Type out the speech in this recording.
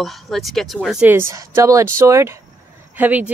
Let's get to work. This is double-edged sword, heavy